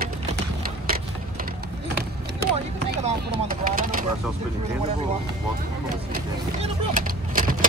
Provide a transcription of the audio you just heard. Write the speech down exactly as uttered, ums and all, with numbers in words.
If you want, you can take them out and put them on the ground. I don't care. Vai achar o Super Nintendo, eu vou, volto pro Super Nintendo. Yeah, no problem.